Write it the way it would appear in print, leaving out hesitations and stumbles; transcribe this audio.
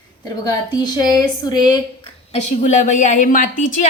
तर बघा, अतिशय सुरेख अशी गुलाबाई आहे, मातीची.